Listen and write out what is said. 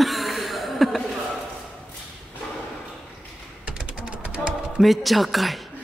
めっちゃ赤い。